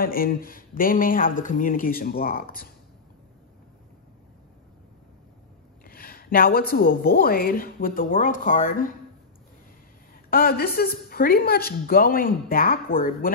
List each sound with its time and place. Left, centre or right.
0.0 s a woman's voice: left
5.9 s a woman's voice: left
10.3 s a woman's voice: left